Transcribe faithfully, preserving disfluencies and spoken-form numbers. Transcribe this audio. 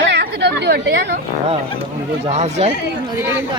এতটা অব্দি ওঠে জানো? হ্যাঁ, যখন জাহাজ যায়। নদীটা কিন্তু।